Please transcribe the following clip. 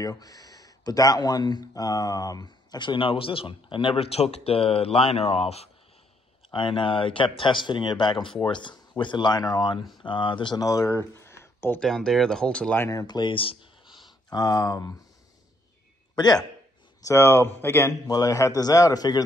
But that one, actually, no, it was this one. I never took the liner off, and I kept test fitting it back and forth with the liner on. There's another bolt down there that holds the liner in place. But yeah, so again, while I had this out, I figured